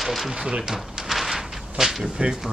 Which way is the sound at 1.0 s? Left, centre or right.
Centre.